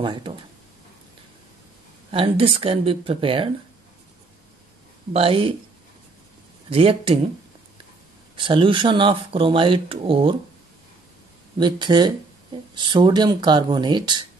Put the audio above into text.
Chromite ore. And this can be prepared by reacting solution of chromite ore with sodium carbonate.